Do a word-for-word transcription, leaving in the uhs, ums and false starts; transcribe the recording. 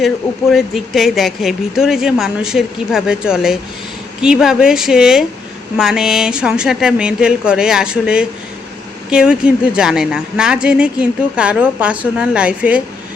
উপরের দিকটাই দেখে, ভিতরে যে মানুষের কিভাবে চলে, কিভাবে সে মানে সংসারটা মেনটেন করে, আসলে কেউই কিন্তু জানে না। না জেনে কিন্তু কারো পার্সোনাল লাইফে।